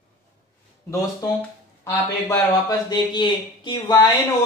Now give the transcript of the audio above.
दोस्तों आप एक बार वापस देखिए कि वाइन।